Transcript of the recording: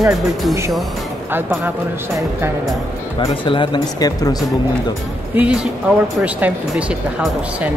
Bertuccio, Alpha Kappa Society of Canada. Para sa lahat ng Skeptron sa buong mundo. This is our first time to visit the House of Senate.